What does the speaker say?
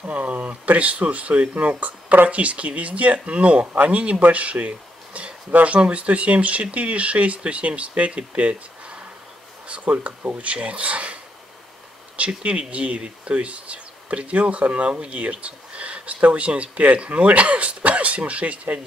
Присутствует, ну, практически везде, но они небольшие. Должно быть 174,6, 175,5. Сколько получается? 4,9, то есть в пределах 1 Гц. 185,0, 186,1.